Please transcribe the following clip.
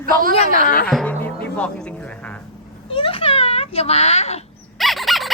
บอกเงียบนะ นี่บอกจริงๆเห็นไหมฮะ นี่นะคะ อย่ามา